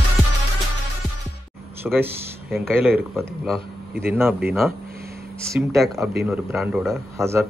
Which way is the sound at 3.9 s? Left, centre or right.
Right.